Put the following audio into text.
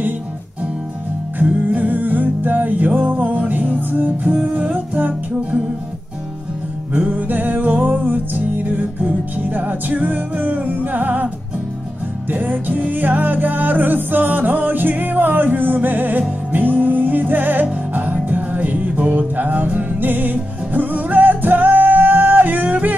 狂ったように作った曲、胸を打ち抜くキラチューンが出来上がるその日を夢見て、赤いボタンに触れた指。